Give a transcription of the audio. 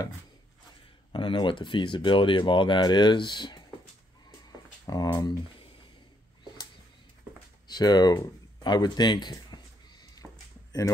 I don't know what the feasibility of all that is. So I would think in